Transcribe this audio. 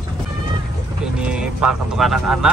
Ini park untuk anak-anak.